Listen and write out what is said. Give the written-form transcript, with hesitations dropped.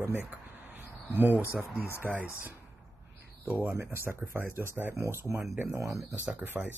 Make most of these guys don't want to make no sacrifice, just like most women, them don't want to make no sacrifice.